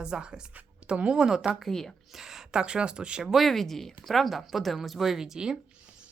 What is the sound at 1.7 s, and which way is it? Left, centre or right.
Speech, centre.